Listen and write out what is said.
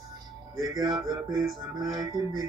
You got the peace making me.